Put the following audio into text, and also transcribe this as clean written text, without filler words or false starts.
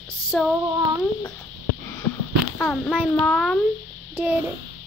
So long. My mom did.